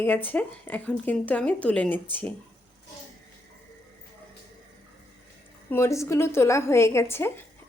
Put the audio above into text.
গেছে, এখন কিন্তু আমি তুলে নিচ্ছি। মরিচগুলো তোলা হয়ে গেছে।